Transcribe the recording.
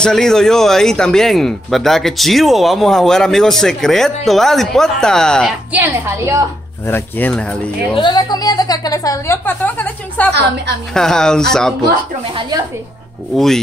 Salido yo ahí también, ¿verdad? Qué chivo, vamos a jugar amigos secretos, va, dipota. ¿A quién le salió? A ver, ¿a quién le salió? Yo le recomiendo que al que le salió el patrón que le eche un sapo. A mí, un sapo. Un monstruo me salió, sí. Uy.